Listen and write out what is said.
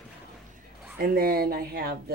And then I have